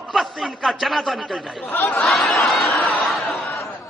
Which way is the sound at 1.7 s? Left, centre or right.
Left.